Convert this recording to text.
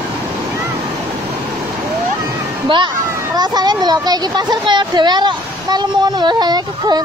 Mbak, rasanya ndelok kayak iki pasir kaya dhewe arek melu ngono lho, saya kegawe.